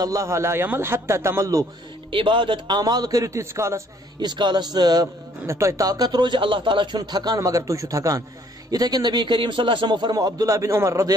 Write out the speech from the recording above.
اللہ لا یمل حتی تملوا۔ عبادت اعمال کٔرِو تیٖتِس کالس، ییٖتِس کالس تۄہہِ طاقت روزِ۔ اللہ تعالیٰ چھُنہٕ تھکان، مگر تُہۍ چھِو تھکان۔ یِتھَے کٔنۍ نبی کریم صلی اللہ علیہ وسلمو فرمو عبداللہ بن عمر رضی۔